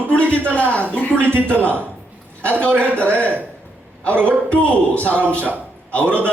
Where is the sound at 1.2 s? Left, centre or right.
Right.